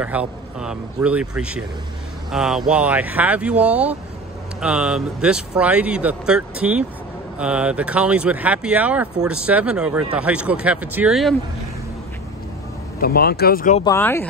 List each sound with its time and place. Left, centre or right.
0.0 s speech: centre
13.0 s speech: left
13.8 s speech: centre